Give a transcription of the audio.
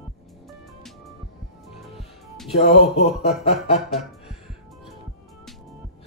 Yo.